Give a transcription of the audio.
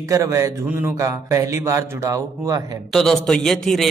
सीकर व झुंझुनू का पहली बार जुड़ाव हुआ है। तो दोस्तों ये थी।